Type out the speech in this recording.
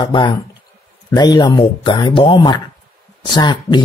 Các bạn, đây là một cái bo mạch sạc điện.